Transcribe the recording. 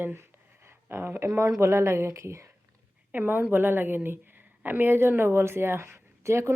Amount বলা লাগে কি? অ্যামাউন্ট বলা লাগেনি। আমি এই জন্য বলছি যে কোনো।